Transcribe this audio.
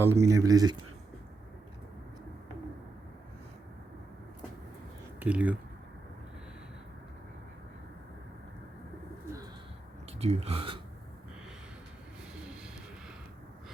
Bakalım inebilecek mi? Geliyor. Gidiyor.